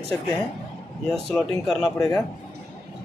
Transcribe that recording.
सकते हैं यह स्लॉटिंग करना पड़ेगा।